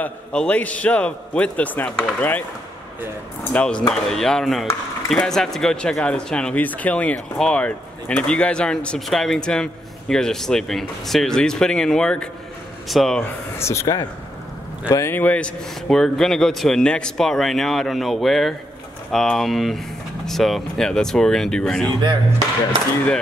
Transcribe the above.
A lace shove with the snapboard, right? Yeah. That was gnarly. I don't know. You guys have to go check out his channel. He's killing it hard. And if you guys aren't subscribing to him, you guys are sleeping. Seriously, he's putting in work. So subscribe. But anyways, we're gonna go to a next spot right now. I don't know where. So yeah, that's what we're gonna do right now. See you there. Yeah, see you there.